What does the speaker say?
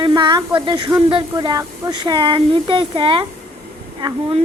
মা কত সুন্দর করে কষায় নিতেছে। এখন।